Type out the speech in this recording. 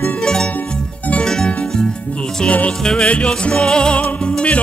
Tus ojos que bellos son, miro.